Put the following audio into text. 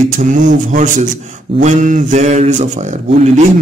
To move horses when there is a fire. بيقول لي ليه.